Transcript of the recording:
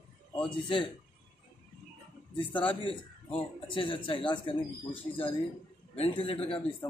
और जिसे जिस तरह भी हो अच्छे से अच्छा इलाज करने की कोशिश की जा रही है। वेंटिलेटर का भी इस्तेमाल।